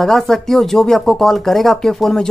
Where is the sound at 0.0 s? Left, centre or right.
Centre.